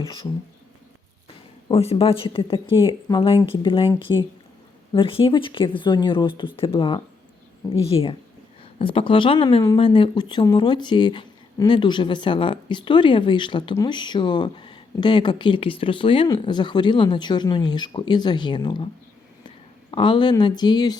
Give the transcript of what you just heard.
Ось бачите, такі маленькі біленькі верхівочки в зоні росту стебла є. З баклажанами в мене у цьому році не дуже весела історія вийшла, тому що деяка кількість рослин захворіла на чорну ніжку і загинула. Але, надіюсь,